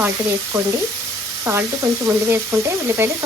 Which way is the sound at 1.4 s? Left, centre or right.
Centre.